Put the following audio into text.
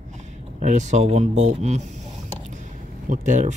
I just saw one bolt and looked at it.